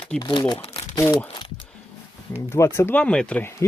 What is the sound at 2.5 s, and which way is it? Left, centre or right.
Speech, left.